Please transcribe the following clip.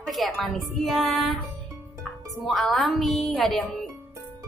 Kayak manis iya, semua alami, nggak ada yang.